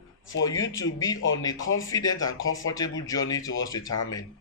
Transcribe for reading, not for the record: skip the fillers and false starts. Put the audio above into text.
for you to be on a confident and comfortable journey towards retirement.